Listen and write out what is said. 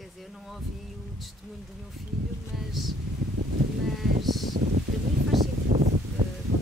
Quer dizer, eu não ouvi o testemunho do meu filho, mas para mim faz sentido.